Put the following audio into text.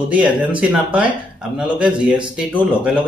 যদি এজেঞ্চি নাপায়, আপোনালোকে GSTটো লগে লগে।